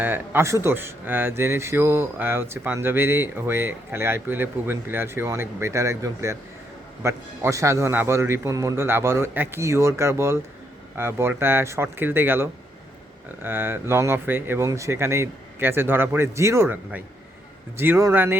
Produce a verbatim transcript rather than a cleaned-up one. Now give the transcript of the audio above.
আশুতোষ, জেনে সেও হচ্ছে পাঞ্জাবেরই হয়ে খেলে, আইপিএলে প্রুভেন প্লেয়ার, সেও অনেক বেটার একজন প্লেয়ার। বাট অসাধারণ আবারও রিপন মণ্ডল, আবারও একই ইয়র্কার বল, বলটা শর্ট খেলতে গেল লং অফে এবং সেখানেই ক্যাচে ধরা পড়ে জিরো রান ভাই, জিরো রানে।